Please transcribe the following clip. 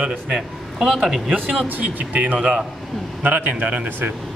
はですね、この辺りに吉野地域っていうのが奈良県であるんです。